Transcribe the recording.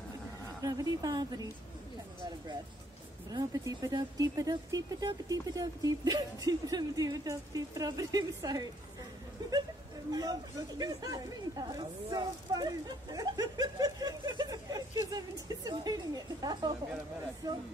Rubbity bobbity. I'm out of breath. Rubbity ba dub deep a dub deep a dub deep a dub deep dub deep dub deep dub deep rubbity. Sorry. I love this. That's so funny. Because I'm anticipating it now. Mira, mira.